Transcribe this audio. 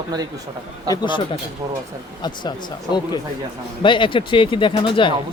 আপনার 2100 টাকা। 2100 টাকা। বড় আছে আর কি। আচ্ছা আচ্ছা, ওকে। সাইজে আছে আমাদের। ভাই, একটা ট্রে কি দেখানো যায়?